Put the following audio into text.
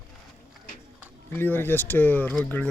ಇಲ್ಲಿವರೆಗೆ ಎಷ್ಟು ರೋಗಿಗಳಿಗೆ?